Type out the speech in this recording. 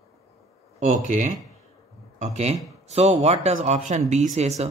Okay. So what does option B say, sir?